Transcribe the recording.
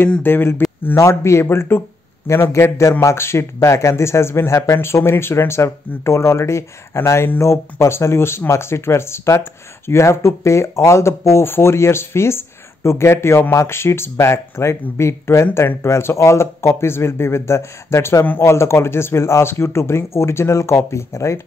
They will be not be able to get their mark sheet back. And this has been happened. So many students have told already, and I know personally whose mark sheet were stuck. So you have to pay all the 4 years fees to get your mark sheets back, right? Be 12th and 12th. So all the copies will be with the, that's why all the colleges will ask you to bring original copy, right?